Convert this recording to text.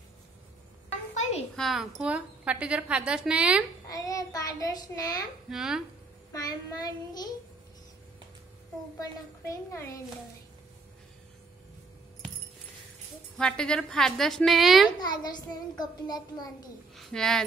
କହିବି? ହଁ, କୁହ। What is your father's name? ଆରେ father's name? ହଁ। My Mandi Bhuban Cream Narendra. What is your father's name? My father's name is Gopinath Mandi. Yeah.